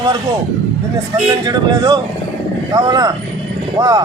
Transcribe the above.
వరకు దీన్ని స్పందించడం లేదు. కావున మా